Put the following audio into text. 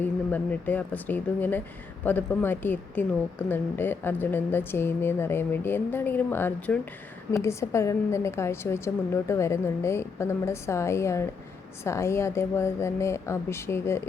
എന്നും പറഞ്ഞിട്ട്. അപ്പോൾ ശ്രീതു ഇങ്ങനെ പുതപ്പ് മാറ്റി എത്തി നോക്കുന്നുണ്ട് അർജുൻ എന്താ ചെയ്യുന്നതെന്ന് അറിയാൻ വേണ്ടി. എന്താണെങ്കിലും അർജുൻ മികച്ച പ്രകടനം തന്നെ കാഴ്ചവെച്ച് മുന്നോട്ട് വരുന്നുണ്ട്. ഇപ്പം നമ്മുടെ സായി അതേപോലെ തന്നെ അഭിഷേക്.